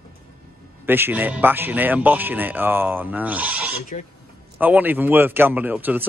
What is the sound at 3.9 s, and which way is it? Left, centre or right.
Speech, left.